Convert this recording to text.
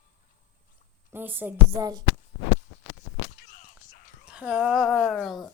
Neyse, güzel. Pearl.